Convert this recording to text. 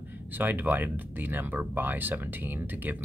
So I divided the number by 17 to give